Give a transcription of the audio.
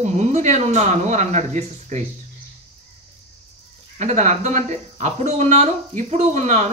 ముందు నేనున్నాను అని అన్నాడు జీసస్ క్రైస్ట్. అంటే దాని అర్థం అంటే అప్పుడు ఉన్నాను, ఇప్పుడు ఉన్నాను.